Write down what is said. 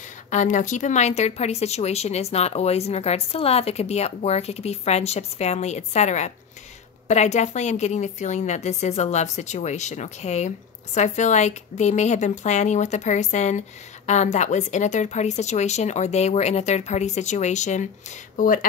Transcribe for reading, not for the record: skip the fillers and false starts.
Now, keep in mind, third-party situation is not always in regards to love. It could be at work. It could be friendships, family, etc. But I definitely am getting the feeling that this is a love situation, okay? So I feel like they may have been planning with the person that was in a third-party situation, or they were in a third-party situation. But